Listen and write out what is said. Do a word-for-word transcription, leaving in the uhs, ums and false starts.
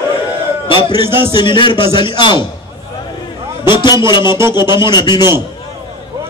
Ba président cellulaire bazali awa, botombola maboko bamona bino.